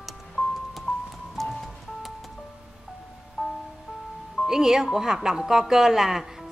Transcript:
Ý nghĩa của hoạt động co cơ là.